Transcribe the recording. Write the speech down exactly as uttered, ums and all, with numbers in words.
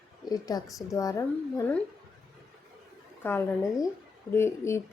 ఈ టక్స్ ద్వారా మనం కాలర్ అనేది ఇప్పుడు ఈ.